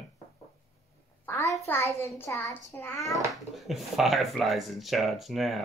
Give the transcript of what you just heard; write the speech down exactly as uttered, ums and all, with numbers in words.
Firefly's in charge now. Firefly's in charge now.